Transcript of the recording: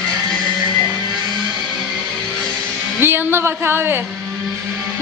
Bir yanına bak abi.